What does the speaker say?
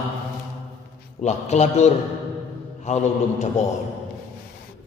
U la kylla dur ha u lum Tabor.